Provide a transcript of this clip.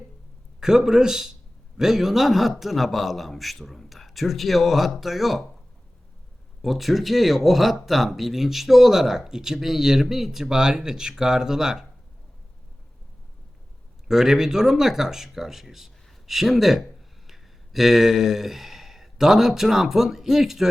Kıbrıs ve Yunan hattına bağlanmış durumda. Türkiye o hatta yok. O Türkiye'yi o hattan bilinçli olarak 2020 itibariyle çıkardılar. Böyle bir durumla karşı karşıyayız. Şimdi Donald Trump'ın ilk